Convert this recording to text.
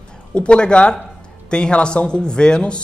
O polegar tem relação com Vênus.